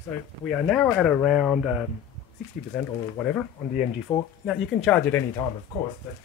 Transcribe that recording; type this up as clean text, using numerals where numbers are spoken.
So we are now at around 60% or whatever on the MG4. Now you can charge at any time, of course, but